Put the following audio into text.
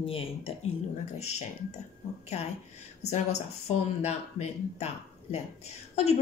Niente in luna crescente, ok? Questa è una cosa fondamentale. Oggi.